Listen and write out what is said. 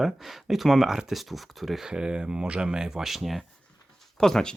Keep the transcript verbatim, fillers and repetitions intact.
No i tu mamy artystów, których e, możemy właśnie poznać.